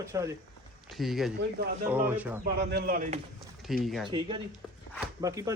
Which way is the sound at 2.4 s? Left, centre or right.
Right.